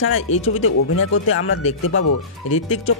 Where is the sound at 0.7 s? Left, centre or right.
Left.